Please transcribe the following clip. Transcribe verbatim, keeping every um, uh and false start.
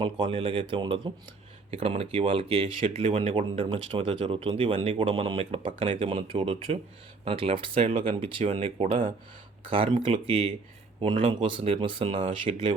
కాలనీలాగా అయితే ఉండదు. ఇక్కడ మనకి వాళ్ళకి షెడ్లు ఇవన్నీ కూడా నిర్మించడం అయితే జరుగుతుంది. ఇవన్నీ కూడా మనం ఇక్కడ పక్కన అయితే మనం చూడొచ్చు. మనకి లెఫ్ట్ సైడ్లో కనిపించేవన్నీ కూడా కార్మికులకి ఉండడం కోసం నిర్మిస్తున్న షెడ్లు.